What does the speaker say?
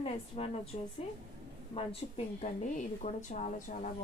Next one వచ్చేసి మంచి pink అండి. ఇది కూడా చాలా చాలా.